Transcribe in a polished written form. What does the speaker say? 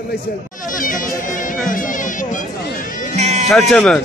شحال الثمن؟